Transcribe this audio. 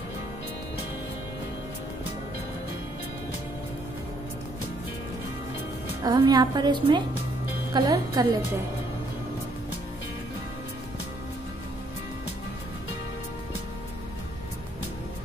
अब हम यहाँ पर इसमें कलर कर लेते हैं।